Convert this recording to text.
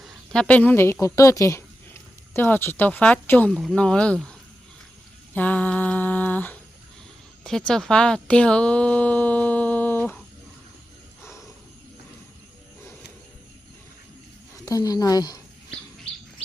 Cha bên không để cổ tôi chị tôi họ chỉ tao phá chôm bộ nó rồi ya thế cho phá tiêu. Tên này.